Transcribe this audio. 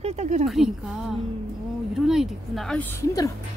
따글따글하고. 그러니까 이런 아이도 있구나. 아유, 힘들어.